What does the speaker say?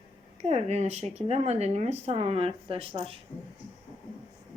Gördüğünüz şekilde modelimiz tamam arkadaşlar.